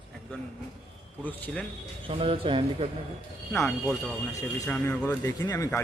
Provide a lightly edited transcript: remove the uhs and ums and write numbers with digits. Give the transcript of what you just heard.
একজন পুরুষ ছিলেন। শোনা যাচ্ছে হ্যান্ডিক্যাপ নাকি? না, আমি বলতে পারবো না সে বিষয়ে, আমি ওগুলো দেখিনি, আমি গাড়ি।